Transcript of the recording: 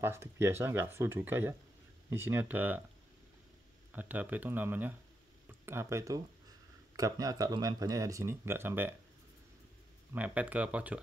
Plastik biasa, nggak full juga ya. Di sini ada apa itu namanya? Apa itu? Gapnya agak lumayan banyak ya di sini, nggak sampai mepet ke pojok.